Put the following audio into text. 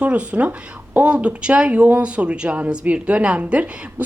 Sorusunu oldukça yoğun soracağınız bir dönemdir. Bu